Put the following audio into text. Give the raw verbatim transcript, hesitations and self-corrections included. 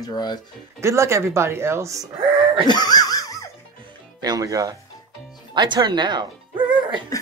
Rise. Good luck, everybody else. Family Guy. I turn now.